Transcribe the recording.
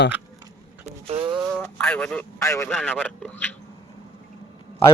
तो ऐवत ऐवत घालना भरतो.